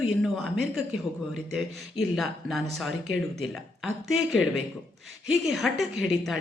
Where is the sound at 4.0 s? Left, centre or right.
Centre.